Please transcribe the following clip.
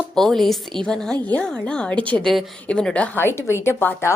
Police இவனா ஏன் ஆளா அடிச்சது, இவனோட ஹைட் வெயிட்டை பார்த்தா.